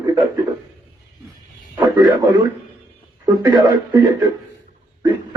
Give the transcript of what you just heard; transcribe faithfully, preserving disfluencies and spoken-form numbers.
নেতা ছিল। সাটুরিয়ার মানুষ সত্যিকার অর্থেই একজন।